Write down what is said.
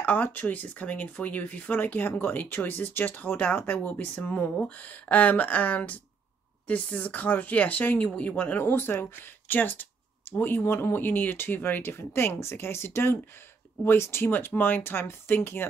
Are choices coming in for you. If you feel like you haven't got any choices, just hold out. There will be some more. And this is a card of, yeah, showing you what you want, and also just what you want and what you need are two very different things. Okay, so don't waste too much mind time thinking that.